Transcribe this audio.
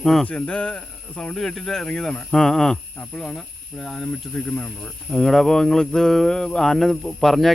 എന്റെ സൗണ്ട് കേട്ടിട്ട് ഇറങ്ങിയതാണ്. അപ്പോഴാണ് ഇവിടെ ആന മുറ്റത്ത് നിൽക്കുന്നത് കണ്ടത്. നിങ്ങളുടെ അപ്പോൾ നിങ്ങൾക്ക് ആന പറഞ്ഞ.